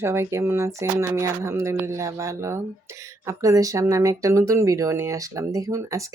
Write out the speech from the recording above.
সবাই কেমন আছেন? আমি আলহামদুলিল্লাহ ভালো। আপনাদের সামনে আমি একটা নতুন ভিডিও নিয়ে আসলাম। দেখুন, আজকে।